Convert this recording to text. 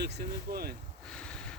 Як не бой.